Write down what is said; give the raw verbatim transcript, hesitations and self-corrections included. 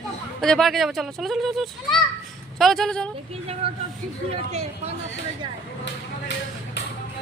ওই যে পার্কে যাবো, চলো চলো চলো চলো চলো চলো চলো।